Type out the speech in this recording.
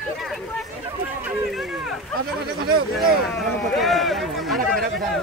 Masuk, masuk, masuk, masuk. Ada kamera ke sana.